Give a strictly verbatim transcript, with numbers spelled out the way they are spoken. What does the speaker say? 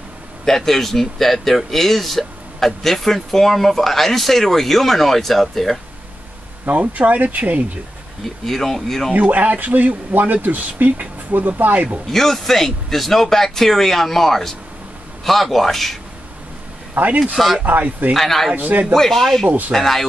That there's that there is a different form of. I didn't say there were humanoids out there. Don't try to change it. You, you don't. You don't. You actually wanted to speak for the Bible. You think there's no bacteria on Mars? Hogwash. I didn't say I think. And I, I said the Bible says. wish, And I